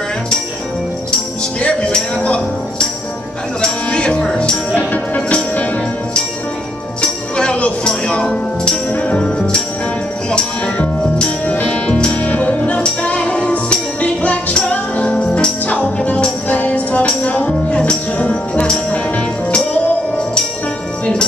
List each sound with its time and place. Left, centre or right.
1.6 s music: left
2.2 s speech: left
3.6 s music: centre
4.7 s music: left
7.0 s music: left
11.4 s music: left